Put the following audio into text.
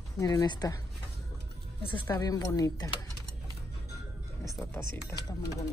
Miren esta. Esta está bien bonita. Esta tacita está muy bonita.